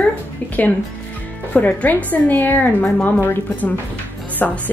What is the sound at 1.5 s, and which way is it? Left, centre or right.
A woman's voice, centre.